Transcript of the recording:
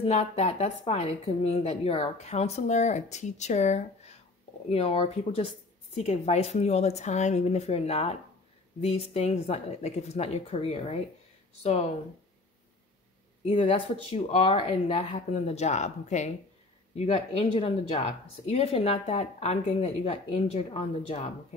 Not that, that's fine. It could mean that you're a counselor, a teacher, you know, or people just seek advice from you all the time, even if you're not these things. It's not like if it's not your career, right? So either that's what you are and that happened on the job, okay? You got injured on the job. So even if you're not that, I'm getting that you got injured on the job, okay?